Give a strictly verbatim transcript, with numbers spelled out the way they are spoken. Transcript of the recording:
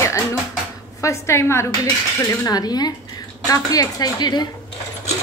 Annu first time आरू के लिए छोले बना रही हैं, काफ़ी एक्साइटेड है।